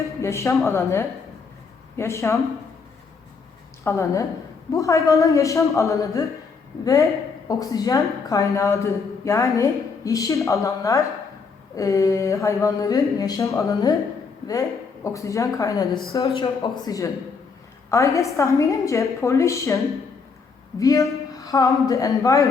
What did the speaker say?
Yaşam alanı, yaşam alanı. Bu hayvanların yaşam alanıdır ve oksijen kaynağıdır. Yani yeşil alanlar hayvanların yaşam alanı ve oksijen kaynağıdır. Source of oxygen. I guess, tahminimce, pollution will harm the environment.